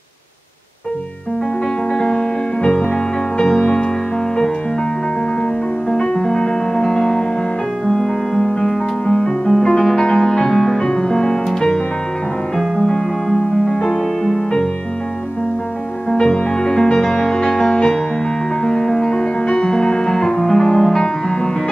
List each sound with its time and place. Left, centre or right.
2.0 s music: centre
5.9 s music: centre
12.8 s music: centre
16.1 s music: centre